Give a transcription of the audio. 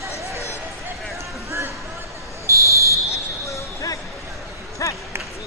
Check. Check.